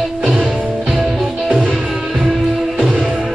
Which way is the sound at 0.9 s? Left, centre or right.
Centre.